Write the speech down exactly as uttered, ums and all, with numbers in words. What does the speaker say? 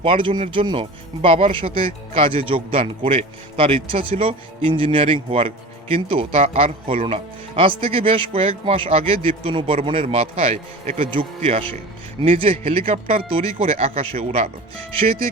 উপার্জনের জন্য বাবার সাথে কাজে যোগদান করে। তার ইচ্ছা ছিল ইঞ্জিনিয়ারিং হওয়ার, কিন্তু তা আর হলো না। আজ থেকে বেশ কয়েক মাস আগে দীপ্তনু বর্মনের মাথায় একটা যুক্তি আসে, নিজে হেলিকপ্টার তৈরি করে আকাশে উড়ার। সে।